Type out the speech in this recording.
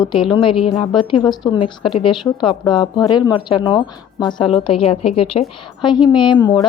તેલ ઉમેરી અને આ બધી વસ્તુ મિક્સ કરી દેશું તો આપણો આ ભરેલ મરચાંનો મસાલો તૈયાર થઈ ગયો છે. અહીં મેં મોડા.